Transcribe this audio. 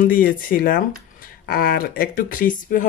দিয়েছিলাম। আর একটু ক্রিস্পি।